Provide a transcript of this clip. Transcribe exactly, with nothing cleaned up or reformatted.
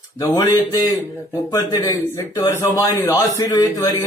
இந்த ஊழியத்தை முப்பத்தி எட்டு வருஷமாய் நீர் ஆசீர்வதித்து வருகிற.